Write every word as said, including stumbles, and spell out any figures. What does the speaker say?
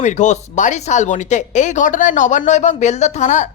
সমীর ঘোষ, বাড়ি শালবনীতে। এই ঘটনায় নবান্ন এবং বেলদা থানা।